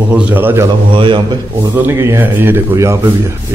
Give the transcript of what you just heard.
बहुत ज्यादा जाला हुआ है यहाँ पे, और तो नहीं कहीं है। ये देखो यहाँ पे भी है।